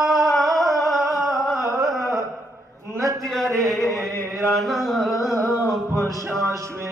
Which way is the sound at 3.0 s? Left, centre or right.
Right.